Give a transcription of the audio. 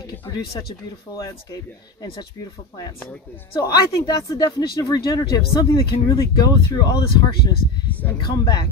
It could produce such a beautiful landscape and such beautiful plants. So I think that's the definition of regenerative, something that can really go through all this harshness and come back.